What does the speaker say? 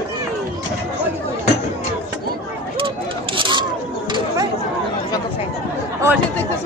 João café. Oh, a gente tem que ter.